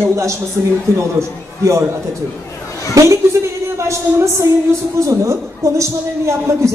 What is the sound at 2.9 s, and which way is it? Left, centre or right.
A woman's voice, right.